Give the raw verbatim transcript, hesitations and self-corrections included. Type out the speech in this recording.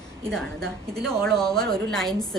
ഇതാണ്. ഇതാ ഇതിൽ ഓൾ ഓവർ ഒരു ലൈൻസ്.